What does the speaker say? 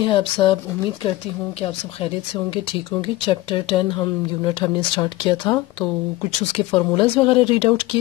हैं आप सब? उम्मीद करती हूँ कि आप सब खैरियत से होंगे, ठीक होंगे। चैप्टर 10 हम यूनिट हमने स्टार्ट किया था, तो कुछ उसके फार्मूलाज वगैरह रीड आउट किए।